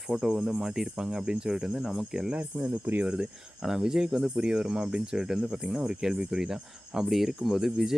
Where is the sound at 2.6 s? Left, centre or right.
Right.